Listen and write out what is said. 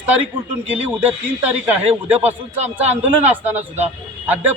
तारीख उलटून गेली, उद्या 3 तारीख आहे. उद्यापासूनचं आमचं आंदोलन असताना सुद्धा अद्याप.